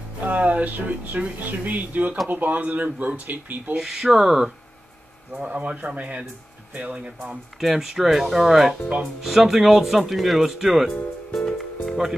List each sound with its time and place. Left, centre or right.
0.2 s speech: right
3.7 s speech: centre
5.3 s speech: right
7.6 s speech: centre
8.8 s speech: centre
9.2 s speech: centre
11.3 s music: centre